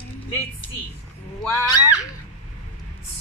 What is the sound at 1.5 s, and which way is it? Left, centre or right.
Speech, centre.